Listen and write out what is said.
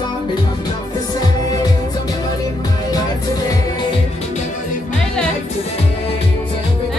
Hele.